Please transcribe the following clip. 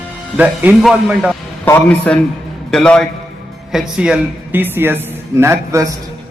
The involvement of Cognizant, Deloitte, HCL, TCS, NatWest,